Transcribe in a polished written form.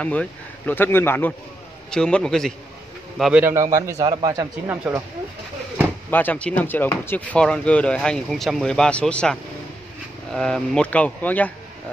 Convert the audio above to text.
Mới, nội thất nguyên bản luôn, chưa mất một cái gì. Và bên em đang bán với giá là 395 triệu đồng. 395 triệu đồng một chiếc Ford Ranger đời 2013 số sàn, một cầu các bác nhá.